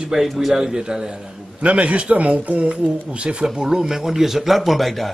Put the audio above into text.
Bay bri larivyè talè-a la, boug. Non, mé jistèman, ou sé frè Polo, mé on diré zòt la pran bagay-tala.